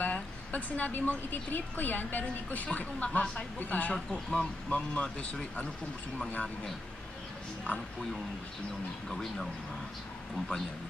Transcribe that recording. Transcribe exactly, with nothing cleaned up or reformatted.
Pag sinabi mong ititreat ko yan, pero hindi ko sure kung Okay, ma'am, in makakalbo ka. short po, ma'am, ma'am uh, Desiree, ano pong gusto niyo mangyari ngayon? Ano po yung gusto niyo gawin ng ah, kumpanya?